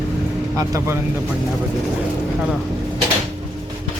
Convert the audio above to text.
आतापर्यंत पण नाही बघितलं. हॅलो.